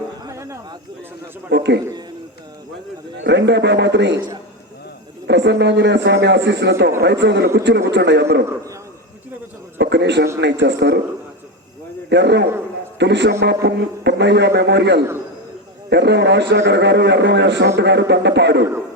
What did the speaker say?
Okay, రెండో బహుమతిని ప్రసన్నాంజనేయ స్వామి ఆశీస్సులతో రైతు సోదరులు కుర్చీలో కూర్చోండి అందరూ. ఒక్క నిమిషం వెంటనే ఇచ్చేస్తారు. ఎర్రం తులసమ్మ పున్నయ్య మెమోరియల్, ఎర్రం రాజశేఖర్ గారు, ఎర్రం యశ్వంత్ గారు, దొండపాడు.